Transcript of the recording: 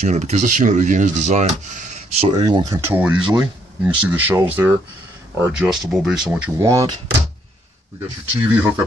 Unit, because this unit again is designed so anyone can tow it easily. You can see the shelves there are adjustable based on what you want. We got your TV hookup.